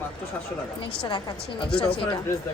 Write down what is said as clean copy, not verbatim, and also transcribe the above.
মাত্র 700 টাকা। নেক্সটটা দেখাচ্ছি, নেক্সট আছে এটা। ড্রেস।